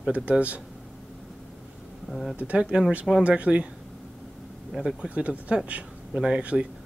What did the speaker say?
But it does detect and responds actually rather quickly to the touch when I actually